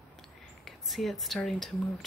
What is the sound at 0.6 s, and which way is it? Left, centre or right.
A woman's voice, centre.